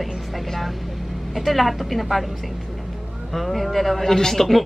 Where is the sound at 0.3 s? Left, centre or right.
Centre.